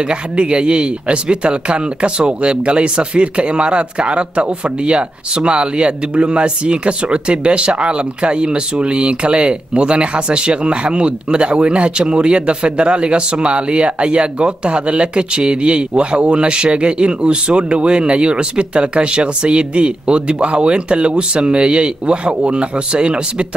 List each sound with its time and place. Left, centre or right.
0.1 s a man's voice: right